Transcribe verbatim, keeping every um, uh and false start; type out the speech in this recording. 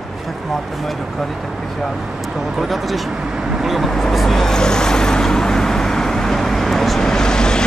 Tak máte moje doklady, tak bych já toho... Kolega to řeší. Kolega pak to zapisuje.